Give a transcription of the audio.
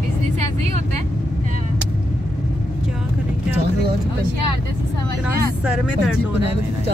Business ऐसे ही होता है। क्या करें, क्या करें, इतना सर में दर्द हो रहा है मेरा।